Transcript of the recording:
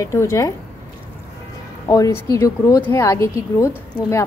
हो जाए और इसकी जो ग्रोथ है, आगे की ग्रोथ, वो मैं।